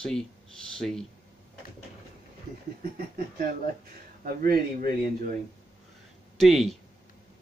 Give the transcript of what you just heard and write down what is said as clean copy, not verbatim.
C, C. I'm really, really enjoying. D.